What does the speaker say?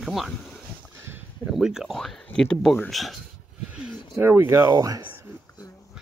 Come on. There we go. Get the boogers. There we go.